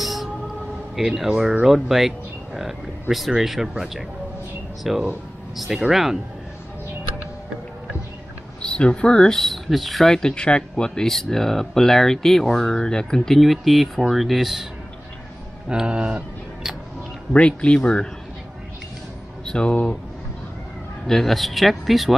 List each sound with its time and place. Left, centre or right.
0.0 s a sound: centre
0.9 s speech: centre
8.6 s speech: centre
15.7 s speech: centre
17.3 s speech: centre
19.4 s speech: centre
21.1 s speech: centre